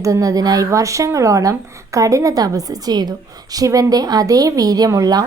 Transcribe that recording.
ുന്നതിനായി വർഷങ്ങളോളം കഠിന തപസ് ചെയ്തു. ശിവന്റെ അതേ വീര്യമുള്ള